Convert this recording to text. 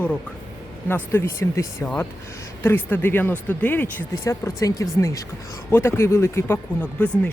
40 на 180, 399, 60% знижка. Отакий великий пакунок без знижки.